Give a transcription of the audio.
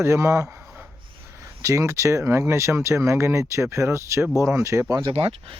જેમાં ઝીંક છે, મેગ્નેશિયમ છે, મેંગેનીઝ છે, ફેરસ છે, બોરોન છે, એ પાંચે પાંચ.